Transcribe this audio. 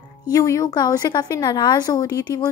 You गाओ से काफ़ी नाराज़ हो रही थी। वो।